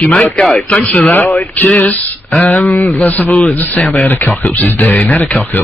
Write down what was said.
You, mate. Okay. Thanks for that. Bye. Cheers. Let's have a look to see how the head of cock-ups is doing. Head of cock-ups.